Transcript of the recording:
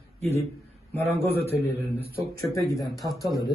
Gelip marangoz atölyelerinde çöpe giden tahtaları.